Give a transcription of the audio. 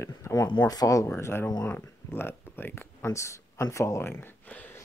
I want more followers. I don't want like unfollowing.